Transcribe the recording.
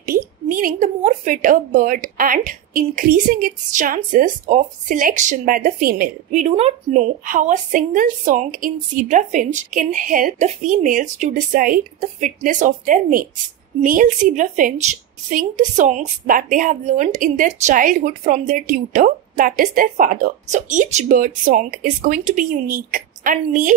Meaning the more fit a bird and increasing its chances of selection by the female. We do not know how a single song in zebra finch can help the females to decide the fitness of their mates. Male zebra finch sing the songs that they have learned in their childhood from their tutor, that is their father. So each bird song is going to be unique, and male